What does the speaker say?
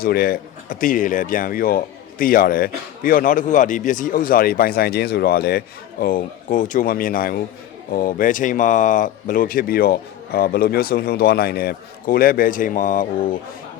ဆိုတဲ့အသိတွေလည်းပြန်ပြီးတော့သိရတယ်ပြီးတော့နောက်တစ်ခုကဒီပစ္စည်းဥစ္စာတွေပိုင်ဆိုင်ခြင်းဆိုတော့လည်းဟိုကိုကြိုမမြင်နိုင်ဘူး။ဟိုဘယ်ချိန်မှာဘလို့ဖြစ်ပြီးတော့ဘယ်လိုမျိုးဆုံးရှုံးသွားနိုင်တယ်ကိုလည်းဘယ်ချိန်မှာဟို။